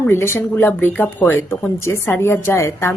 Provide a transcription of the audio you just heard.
রিলেশনগুলা breakup হয়, তখন যে ছাড়িয়া যায় তার।